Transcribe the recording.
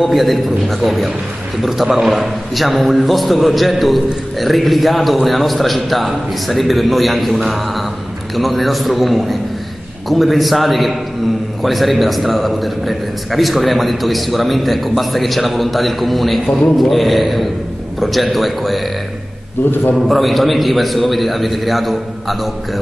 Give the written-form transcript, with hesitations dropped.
Copia una copia, che brutta parola, diciamo il vostro progetto replicato nella nostra città, che sarebbe per noi anche nel nostro comune, come pensate che quale sarebbe la strada da poter prendere? Capisco che lei mi ha detto che sicuramente, ecco, basta che c'è la volontà del comune, un progetto, ecco, Dovete farlo. Però eventualmente io penso che voi avete creato ad hoc.